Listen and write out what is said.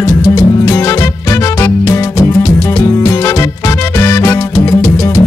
(no speech)